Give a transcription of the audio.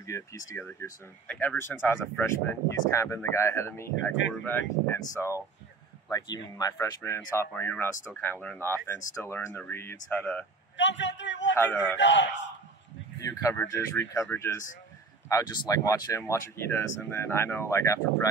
Get pieced together here soon. Like ever since I was a freshman, he's kind of been the guy ahead of me at quarterback, and so like even my freshman and sophomore year when I was still kind of learning the offense, still learning the reads, how to view coverages, read coverages. I would just like watch him, watch what he does, and then I know like after practice.